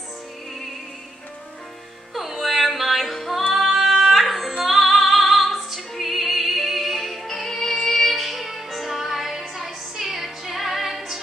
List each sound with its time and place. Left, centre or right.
2.1 s music: centre